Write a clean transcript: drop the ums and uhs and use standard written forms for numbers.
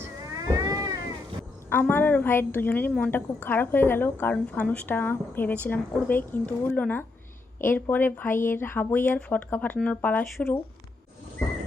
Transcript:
আমার আর ভাইয়ের দুজনেরই মনটা খুব খারাপ হয়ে গেল, কারণ ফানুসটা ভেবেছিলাম উড়বে, কিন্তু উড়লো না। এরপরে ভাইয়ের হাবই আর ফটকা ফাটানোর পালা শুরু।